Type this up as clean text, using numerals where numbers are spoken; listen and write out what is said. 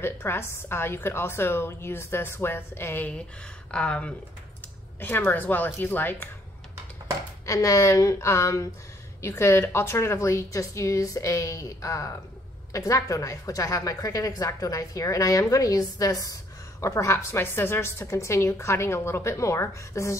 Press. You could also use this with a hammer as well if you'd like. And then you could alternatively just use a X-Acto knife, which I have my Cricut X-Acto knife here, and I am going to use this, or perhaps my scissors, to continue cutting a little bit more. This is